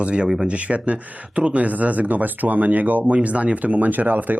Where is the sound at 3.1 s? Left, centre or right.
Right.